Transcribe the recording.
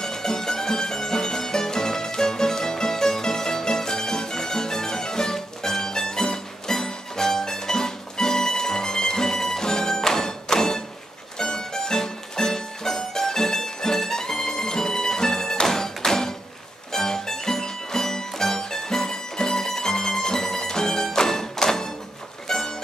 (no speech)